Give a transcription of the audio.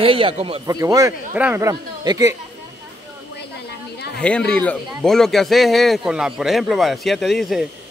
Ella, como, porque vos, espérame, espérame, es que Henry, vos lo que haces es, con la, por ejemplo, va, si ella te dice,